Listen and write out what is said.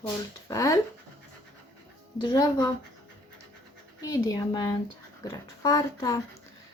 Portfel, drzewo i diament. Gra czwarta.